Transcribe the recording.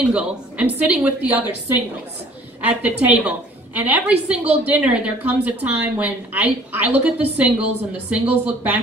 Single, I'm sitting with the other singles at the table. And every single dinner, there comes a time when I look at the singles and the singles look back.